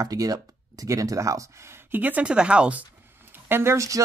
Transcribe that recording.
To get up to get into the house. He gets into the house and there's just